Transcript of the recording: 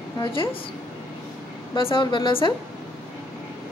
¿Oyes? ¿Vas a volverlo a hacer?